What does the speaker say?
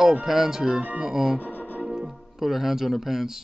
Oh, pants here. Uh-oh. Put her hands on her pants.